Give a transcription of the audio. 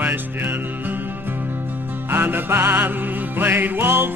Question. And the band played Waltz.